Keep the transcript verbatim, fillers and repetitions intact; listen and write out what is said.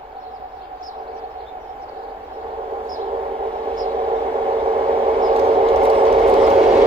(no speech)